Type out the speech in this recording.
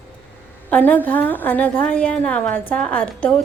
अनघा. अनघा या नावाचा अर्थ.